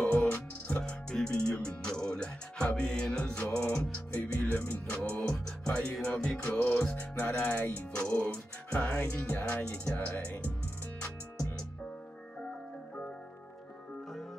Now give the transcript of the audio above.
Baby, let me know, like I be in the zone. Baby, let me know how you want be close. Now that I evolved, yeah.